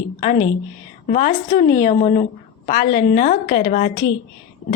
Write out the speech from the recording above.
અને વાસ્તુ નિયમોનું પાલન ન કરવાથી.